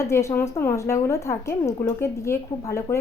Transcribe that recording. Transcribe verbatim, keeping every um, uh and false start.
যে সমস্ত মশলাগুলো থাকে ওগুলোকে দিয়ে খুব ভালো করে।